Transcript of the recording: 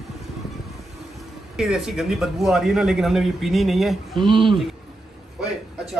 ऐसी गंदी बदबू आ रही है ना, लेकिन हमने ये पीनी नहीं है। ओए अच्छा।